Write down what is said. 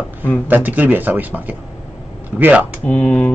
Tactically be a sideways market. Agree or not?